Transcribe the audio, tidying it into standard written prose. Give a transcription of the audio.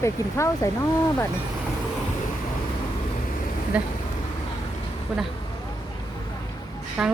ไปกินข้าวใส่นอบัดนี้ นะ คุณนะ ทาง